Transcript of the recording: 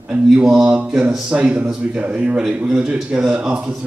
And you are going to say them as we go. Are you ready? We're going to do it together after three.